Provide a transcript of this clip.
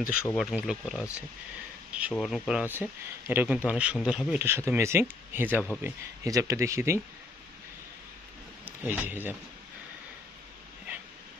কিন্তু শো বাটনগুলো করা আছে, শো বাটন করা আছে। এটা কিন্তু অনেক সুন্দর হবে। এটার সাথে ম্যাচিং হিজাব হবে। হিজাবটা দেখিয়ে দিই, এই যে হিজাব।